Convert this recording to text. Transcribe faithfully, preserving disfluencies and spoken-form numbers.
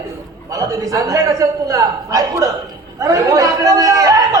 मला ते दिसत नाही. आणलंय कशाला तुला? आहे कुठं? अरे हो, इकडे नाही. ए,